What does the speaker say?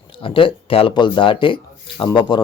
అంటే తేలప్రోలు దాటి అంబాపురం.